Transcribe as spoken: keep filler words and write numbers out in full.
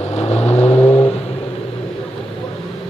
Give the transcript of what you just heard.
(no speech)